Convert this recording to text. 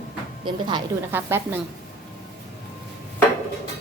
เดินไปถ่ายให้ดูนะคะ แป๊บหนึ่ง